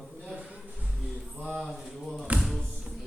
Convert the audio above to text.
5 и 2 миллиона плюс.